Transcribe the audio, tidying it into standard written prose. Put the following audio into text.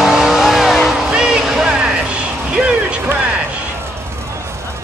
Big crash! Huge crash!